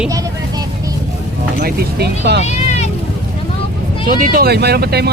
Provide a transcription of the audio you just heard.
Oh, may testing pa. So dito guys, mayroon pa tayong mga